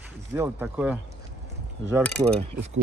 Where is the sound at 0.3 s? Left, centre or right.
Centre.